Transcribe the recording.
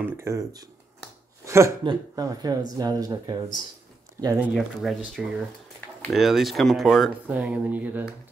The codes. No, not my codes. No, there's no codes. Yeah, I think you have to register your Yeah, these come apart. Thing, and then you get a.